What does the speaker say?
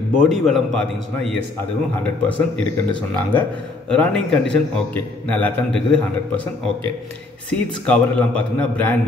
பாடி வளம் பார்த்தீங்கன்னு சொன்னால் எஸ், அதுவும் 100% இருக்குன்னு சொன்னாங்க. Running condition okay, நல்லா தான் இருக்குது, 100% okay. Seeds cover எல்லாம் பார்த்தீங்கன்னா பிராண்ட்.